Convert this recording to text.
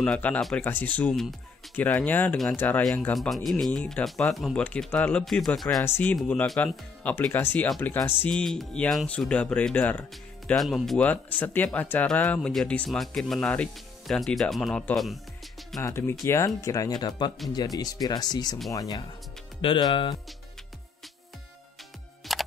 Menggunakan aplikasi Zoom. Kiranya dengan cara yang gampang ini dapat membuat kita lebih berkreasi menggunakan aplikasi-aplikasi yang sudah beredar dan membuat setiap acara menjadi semakin menarik dan tidak monoton. Nah, demikian kiranya dapat menjadi inspirasi semuanya. Dadah.